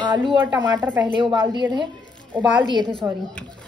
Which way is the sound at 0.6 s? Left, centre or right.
Centre.